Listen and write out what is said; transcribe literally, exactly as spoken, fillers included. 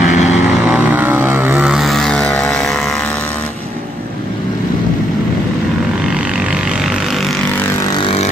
(no speech)